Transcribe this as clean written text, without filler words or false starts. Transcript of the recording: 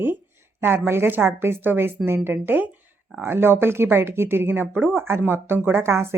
నార్మల్గా చాక్ పీస్తో వేసింది ఏంటంటే లోపలికి బయటికి తిరిగినప్పుడు అది మొత్తం కూడా కాసేపు.